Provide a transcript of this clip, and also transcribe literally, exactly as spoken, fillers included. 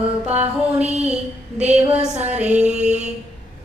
पाहोनी देव सारे.